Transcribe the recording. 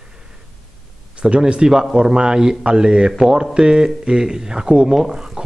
Stagione estiva ormai alle porte e a Como.